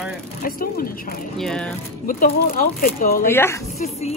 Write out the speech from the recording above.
I still want to try it. Yeah. With the whole outfit though, like, just to see.